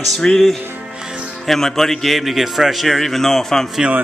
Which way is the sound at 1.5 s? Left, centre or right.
Centre.